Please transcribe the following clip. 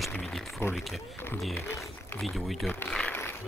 Можете видеть в ролике, где видео идет.